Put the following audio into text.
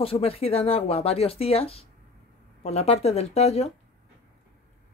Sumergida en agua varios días por la parte del tallo.